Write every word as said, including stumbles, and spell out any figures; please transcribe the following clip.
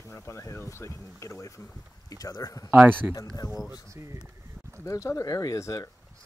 Can run up on the hills, they can get away from each other. I see. And, and wolves. See, there's other areas that.